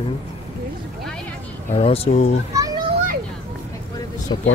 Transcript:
And also support.